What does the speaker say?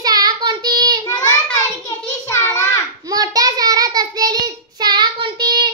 शाळा कोणती? नगरपालिकेची शाळा. मोठ्या शहरात असलेली शाळा कोणती?